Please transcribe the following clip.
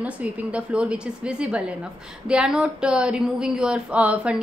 sweeping the floor, which is visible enough. They are not removing your furniture.